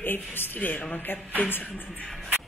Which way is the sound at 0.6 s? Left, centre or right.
Left.